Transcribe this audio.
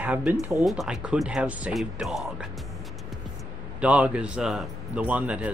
Have been told I could have saved Dog. Dog is the one that